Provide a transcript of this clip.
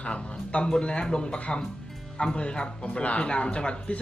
คำครับ ตำบลอะไรนะครับดงประคำอำเภอครับ พรหมพิราม จังหวัดพิษ